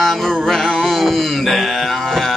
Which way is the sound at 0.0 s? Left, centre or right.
Centre.